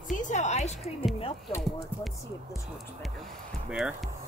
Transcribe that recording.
Seems how ice cream and milk don't work. Let's see if this works better. Bear.